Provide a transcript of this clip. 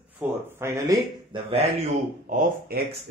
4. Finally, the value of x